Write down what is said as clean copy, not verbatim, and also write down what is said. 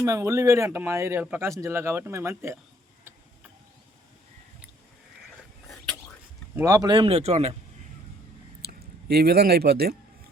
మేము ఉల్లివేడి అంటాం మా ఏరియాలో, ప్రకాశం జిల్లా కాబట్టి మేము అంతే. లోపల ఏం లేదు చూడండి, ఈ విధంగా అయిపోద్ది.